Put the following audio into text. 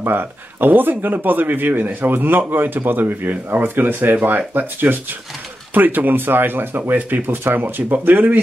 Bad. I wasn't going to bother reviewing this. I was not going to bother reviewing it. I was going to say, right, let's just put it to one side and let's not waste people's time watching. But the only reason